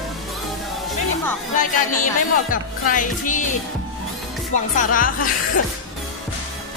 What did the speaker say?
ไม่เหมาะ รายการนี้ไม่เหมาะกับใครที่ หวังสาระค่ะ